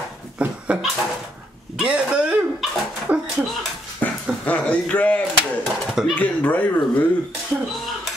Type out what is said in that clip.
Get it, Boo! He grabbed it. You're getting braver, Boo.